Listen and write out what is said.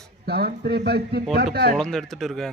7-3 போட்டு பொழந்து எடுத்துட்டு இருக்காங்க.